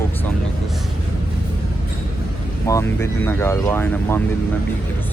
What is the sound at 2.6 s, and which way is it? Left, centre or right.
Speech, centre.